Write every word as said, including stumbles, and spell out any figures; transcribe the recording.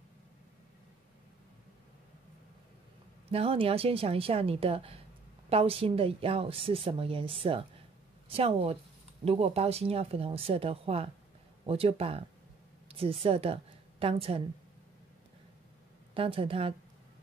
然后你要先想一下你的包心的要是什么颜色。像我如果包心要粉红色的话，我就把紫色的当成当成它。